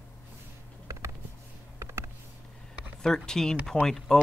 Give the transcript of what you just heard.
13.0.